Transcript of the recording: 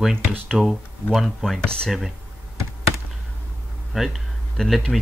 Going to store 1.7, right? Then let me